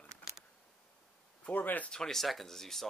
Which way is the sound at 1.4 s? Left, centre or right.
Left.